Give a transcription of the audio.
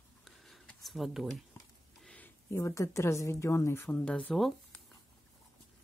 С водой. И вот этот разведенный фундазол.